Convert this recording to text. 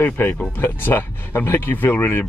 People, but and make you feel really.